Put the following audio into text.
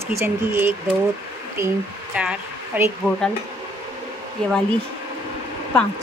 Kitchen की 1 2 3 4 और एक बोतल ये वाली 5।